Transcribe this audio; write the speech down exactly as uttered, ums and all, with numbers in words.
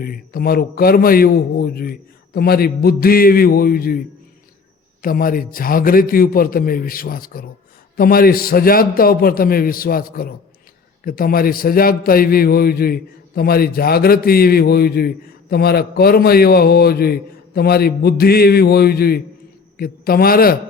તમારું કર્મ એવું હોવું જોઈએ, તમારી બુદ્ધિ એવી હોવી જોઈએ. તમારી જાગૃતિ ઉપર તમે વિશ્વાસ કરો, તમારી સજાગતા ઉપર તમે વિશ્વાસ કરો કે તમારી સજાગતા એવી હોવી જોઈએ, તમારી જાગૃતિ એવી હોવી જોઈએ, તમારા કર્મ એવા હોવા જોઈએ, તમારી બુદ્ધિ એવી હોવી જોઈએ કે તમારા.